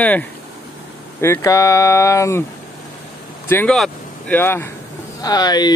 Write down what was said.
Ikan jenggot ya.